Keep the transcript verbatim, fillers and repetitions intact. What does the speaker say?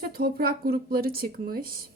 Ve toprak grupları çıkmış.